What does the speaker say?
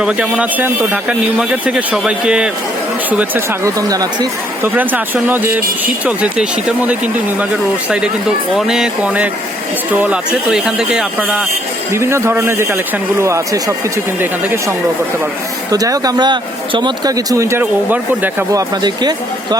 সবাই কেমন আছেন? তো ঢাকার নিউ মার্কেট থেকে সবাইকে শুভেচ্ছা স্বাগতম জানাচ্ছি। তো ফ্রেন্ডস, আসন্ন যে শীত চলছে, তো এই শীতের মধ্যে কিন্তু new market road সাইডে কিন্তু অনেক অনেক স্টল আছে। তো এখান থেকে আপনারা বিভিন্ন ধরনের যে কালেকশনগুলো আছে সব কিছু কিন্তু এখান থেকে সংগ্রহ করতে পারবেন। তো যাই হোক, আমরা চমৎকার কিছু উইন্টার ওভারকোট দেখাবো আপনাদেরকে। তো।